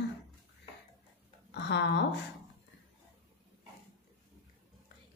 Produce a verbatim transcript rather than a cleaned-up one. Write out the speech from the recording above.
Half.